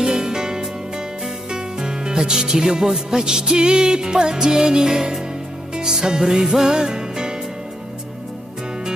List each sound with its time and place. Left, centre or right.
0.0 s music: centre